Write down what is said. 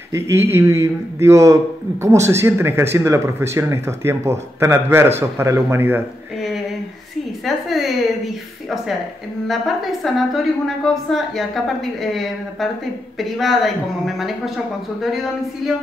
Y digo, ¿cómo se sienten ejerciendo la profesión en estos tiempos tan adversos para la humanidad? Sí, se hace de difícil, o sea, en la parte de sanatorio es una cosa y acá en la parte privada y como me manejo yo, consultorio y domicilio,